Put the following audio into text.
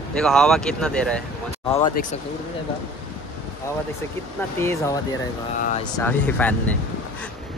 देखो हवा कितना दे रहा है, हवा देख सकते हो, हवा देख सकते कितना तेज हवा दे रहा है भाई साहब ये फैन ने।